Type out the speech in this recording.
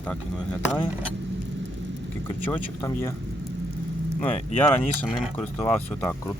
Так він виглядає. Такий крючочок там є. Ну, я раніше ним користувався так.